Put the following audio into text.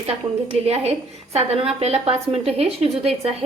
टाकून घेतलेली आहेत. साधारण आपल्याला 5 मिनिटं हे शिजू द्यायचं आहे.